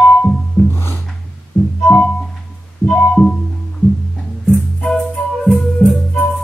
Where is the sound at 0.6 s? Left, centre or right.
Left.